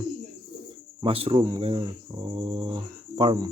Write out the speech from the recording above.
Mushroom, ganun. O farm.